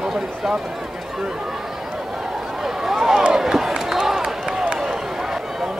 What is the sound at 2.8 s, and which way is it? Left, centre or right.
Speech, centre.